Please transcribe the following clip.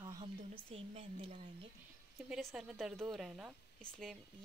हाँ, हम दोनों सेम मेहंदी लगाएंगे क्योंकि मेरे सर में दर्द हो रहा है ना, इसलिए।